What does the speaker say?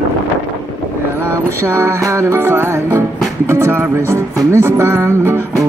Well, I wish I hadn't fired the guitarist from this band.